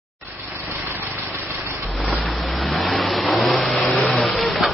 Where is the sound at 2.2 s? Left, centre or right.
Centre.